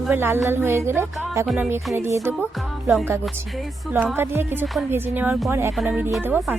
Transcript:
লাল লাল হয়ে গেলে এখন আমি এখানে দিয়ে দেবো লঙ্কা কুচি। লঙ্কা দিয়ে কিছুক্ষণ ভেজে নেওয়ার পর এখন আমি দিয়ে দেবো।